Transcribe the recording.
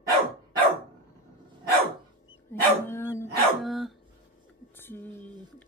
아이고야, 눈 뜨자. 그렇지.